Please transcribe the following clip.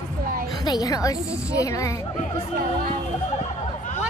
Tes yog ua si no.